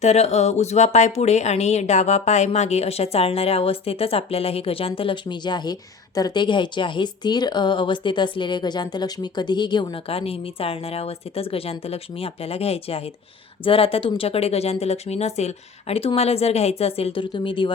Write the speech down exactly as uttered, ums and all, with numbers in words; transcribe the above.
तर उजवा पाय पुढे आणि डावा पाय मागे अशा चालणाऱ्या अवस्थेतच आपल्याला हे गजांत लक्ष्मी जे आहे तर ते घ्यायचे आहे. स्थिर अवस्थेत असलेले गजांत लक्ष्मी कधीही घेऊ नका, नेहमी चालणाऱ्या अवस्थेतच गजांत लक्ष्मी आपल्याला घ्यायचे आहेत. जर आता तुमच्याकडे गजांत लक्ष्मी नसेल आणि तुम्हाला जर घ्यायचं असेल तर तुम्ही दिवा